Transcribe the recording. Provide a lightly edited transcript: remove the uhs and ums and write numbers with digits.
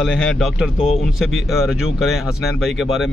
वाले हैं डॉक्टर, तो उनसे भी रजू करें हसनैन भाई के बारे में।